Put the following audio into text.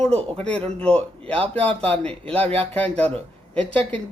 3.1.2లో వ్యాప్యార్థాన్ని ఇలా వ్యాఖ్యానించారు.